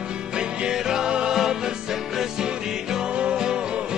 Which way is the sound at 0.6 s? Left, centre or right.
Right.